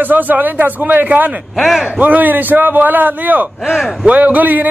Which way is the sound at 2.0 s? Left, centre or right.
Right.